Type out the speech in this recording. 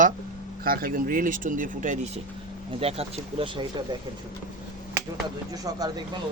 খাক একদম real stone দিয়ে ফুটাই দিছে। আমি দেখাচ্ছি পুরো শাড়িটা, দেখেন শুধু ভিডিওটা ধৈর্য সহকারে দেখবেন।